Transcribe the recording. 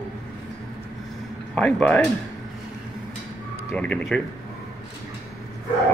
Hi, bud. Do you want to give him a treat?